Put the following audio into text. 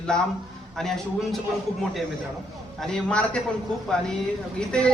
लांब आणि अशी उंच पण खूप मोठी आहे मित्रांनो आणि मारते पण खूप. आणि इथे.